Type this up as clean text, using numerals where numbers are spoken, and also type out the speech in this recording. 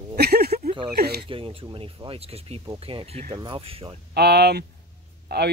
Because I was getting in too many fights because people can't keep their mouth shut. Are